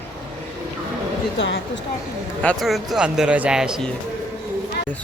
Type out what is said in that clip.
તો આ તો સ્ટાર્ટિંગ. હા, તો અંદર જ આવ્યા છીએ.